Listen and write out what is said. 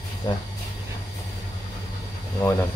Đây. Ngồi làm.